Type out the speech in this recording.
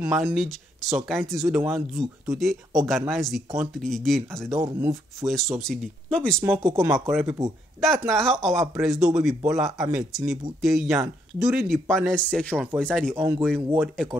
Manage some kind things wey dem wan do to take organize the country again as dem don remove fuel subsidy. No be small koko, my correct people. That na how our presido wey be Bola Ahmed Tinubu take yarn during the panel section for inside the ongoing World Economic.